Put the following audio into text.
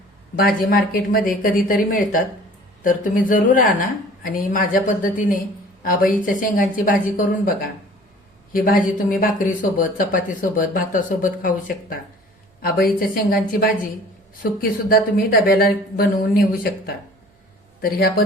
भाजी मार्केटमध्ये कधीतरी मिळतात, तर तुम्ही जरूर आणा आणि माझ्या पद्धतीने आबाईच्या शेंगांची भाजी करून बघा. ही भाजी तुम्ही भाकरीसोबत, चपातीसोबत, भातासोबत खाऊ शकता. आबाईच्या शेंगांची भाजी सुकीसुद्धा तुम्ही डब्याला बनवून नेऊ शकता. तर ह्या.